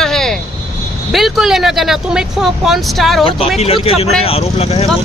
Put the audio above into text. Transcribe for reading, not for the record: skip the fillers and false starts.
है, बिल्कुल लेना देना। तुम एक पॉर्न स्टार हो, तुम्हें खुद कपड़े आरोप लगा है।